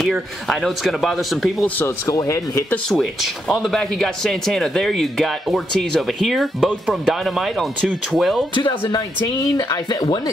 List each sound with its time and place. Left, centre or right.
0.0 s speech: centre
2.0 s speech: left
2.9 s speech: centre
9.4 s speech: left
9.8 s speech: left